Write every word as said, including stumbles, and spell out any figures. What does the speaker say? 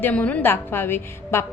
म्हणून दाखवावे. बाप्पा.